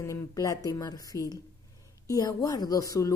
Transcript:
En plata y marfil, y aguardo su